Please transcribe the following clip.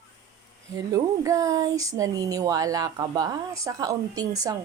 Hello guys! Naniniwala ka ba sa kaunting